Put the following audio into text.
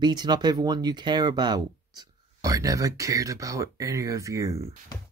Beating up everyone you care about. I never cared about any of you.